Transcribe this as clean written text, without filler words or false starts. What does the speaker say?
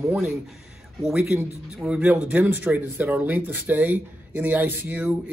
Morning, what we've been able to demonstrate is that our length of stay in the ICU